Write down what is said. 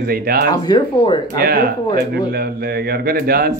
They dance. I'm here for it. I'm here for it. And you are gonna dance.